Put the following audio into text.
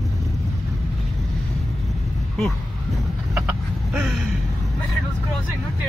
When it was crossing, no.